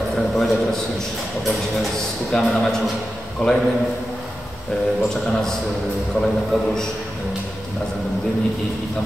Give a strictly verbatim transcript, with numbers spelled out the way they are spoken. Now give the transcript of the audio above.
Jak trener powiedział, teraz już powoli się skupiamy na meczu kolejnym, bo czeka nas kolejna podróż, tym razem do Gdyni i, i tam.